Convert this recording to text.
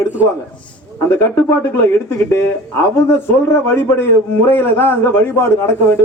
எடுத்துக்குவாங்க. அந்த கட்டுப்பாட்டுக்குள்ள எடுத்துக்கிட்டு அவங்க சொல்ற வழிபடி முறையில தான் அங்க வழிபாடு நடக்க வேண்டும்.